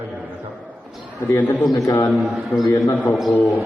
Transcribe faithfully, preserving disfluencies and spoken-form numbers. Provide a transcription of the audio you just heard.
อยู่นะครับ เรียนท่านผู้อำนวยการโรงเรียนบ้านคอโค